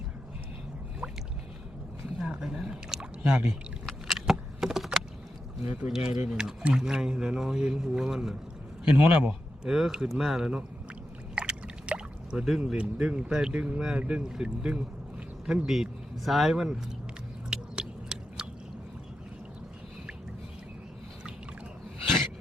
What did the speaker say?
ยากเลยนะ ยากดิ เนื้อตัวใหญ่ได้เนี่ยเนาะ ง่ายแล้วเนาะเห็นหัวมันน่ะ เห็นหัวแล้วบ่ เออขึ้นมาแล้วเนาะ พอดึงเหล่นดึงไปดึงมาดึงขึ้นดึง ทั้งดีดซ้ายมัน